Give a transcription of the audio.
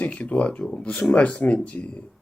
기도하죠. 무슨 말씀인지.